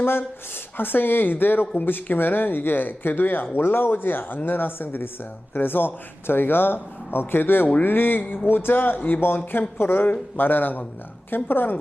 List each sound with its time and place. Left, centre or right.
0.0 s speech: left